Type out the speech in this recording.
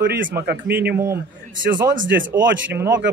Туризма, как минимум в сезон здесь очень много.